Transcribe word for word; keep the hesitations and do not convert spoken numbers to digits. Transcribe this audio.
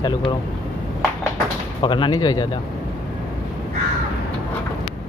चालू करो, पकड़ना नहीं चाहिए ज़्यादा।